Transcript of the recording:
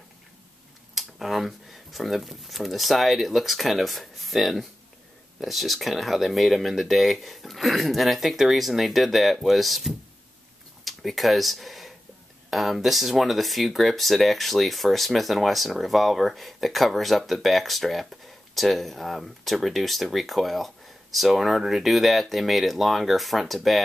From the side, it looks kind of thin. That's just kind of how they made them in the day. And I think the reason they did that was because this is one of the few grips that actually, for a Smith & Wesson revolver, that covers up the back strap to reduce the recoil. So in order to do that, they made it longer front to back.